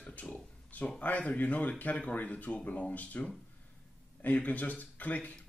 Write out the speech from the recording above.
A tool. So either you know the category the tool belongs to, and you can just click.